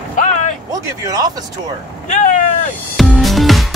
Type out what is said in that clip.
Bye! We'll give you an office tour. Yay!